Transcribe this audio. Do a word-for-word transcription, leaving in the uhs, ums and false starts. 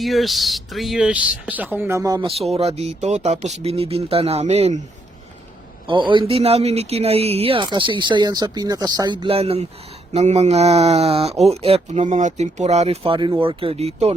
Years, three years akong namamasura dito, tapos binibinta namin. Oo, hindi namin ikinahihiya kasi isa yan sa pinaka-sideline ng, ng mga O F, ng mga temporary foreign worker dito.